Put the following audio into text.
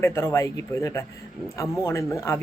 ഇത്ര വൈകിപ്പോയത് കേട്ടോ. അമ്മുവാണ് ഇന്ന്.